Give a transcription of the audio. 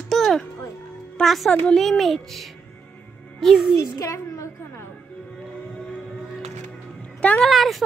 Arthur, Oi. Passa do limite de vídeo. Se inscreve no meu canal. Então, galera,